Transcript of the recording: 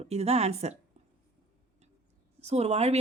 இதுதான் answer. So ஒரு வாழ்வியல்.